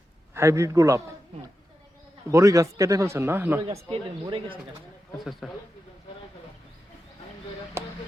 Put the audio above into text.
Hybrid গোলাপ। বড়ই গাছ কেটে ফেলছেন না? না। গাছ কেটে মরে গেছে গাছটা। আচ্ছা আচ্ছা।